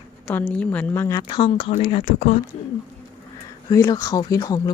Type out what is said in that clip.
ตอนนี้เหมือนมางัดห้องเขาเลยค่ะทุกคน เฮ้ย เราเข้าผิดห้องหรือ